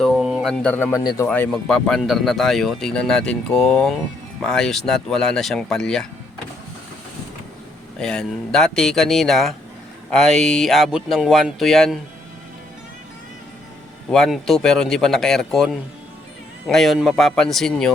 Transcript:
Itong andar naman nito ay magpapaandar na tayo. Tignan natin kung maayos na at wala na siyang palya. Ayan. Dati kanina ay abot ng 1-2 yan. 1-2 pero hindi pa naka-aircon. Ngayon mapapansin nyo,